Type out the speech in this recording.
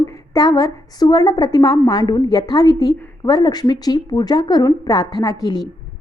त्यावर सुवर्ण प्रतिमा मांडून यथाविधी वरलक्ष्मीची पूजा करून प्रार्थना केली.